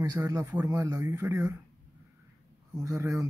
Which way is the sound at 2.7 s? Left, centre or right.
Centre.